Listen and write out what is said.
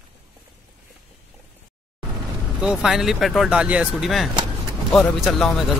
तो finally petrol डाल लिया है स्कूटी में और अभी चल रहा हूँ मैं घर।